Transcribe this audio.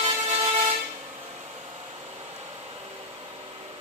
(no speech)